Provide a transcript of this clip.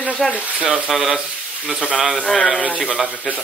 No sale. Saldrá nuestro canal de Familia Carameluchi con las recetas.